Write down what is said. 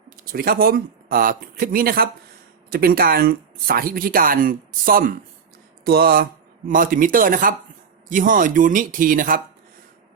สวัสดีครับผม คลิปนี้นะครับ จะเป็นการสาธิตวิธีการซ่อม ตัวมัลติมิเตอร์นะครับ ยี่ห้อ Uni-T นะครับ